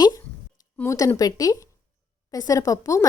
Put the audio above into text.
మూతను పెట్టి పెసరపప్పు.